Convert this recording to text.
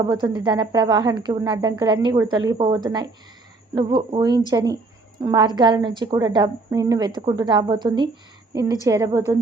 ధన ప్రవాహానికి ఉన్న అడ్డంకులన్నీ కూడా తొలగిపోబోతున్నాయి. నువ్వు ఊహించని మార్గాల నుంచి కూడా డబ్బు నిన్ను వెతుకుంటూ రాబోతుంది, నిన్ను చేరబోతుంది.